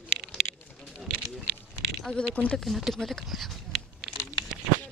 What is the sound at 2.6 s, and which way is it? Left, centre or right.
Speech, centre.